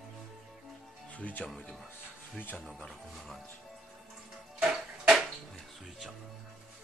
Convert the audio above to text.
スイちゃんもいてます。スイちゃんの柄こんな感じね。スイちゃん。